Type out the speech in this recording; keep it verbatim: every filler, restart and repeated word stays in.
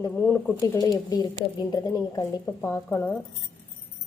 இந்த மூணு குட்டிகளும் எப்படி இருக்குது அப்படின்றத நீங்கள் கண்டிப்பாக பார்க்கணும்.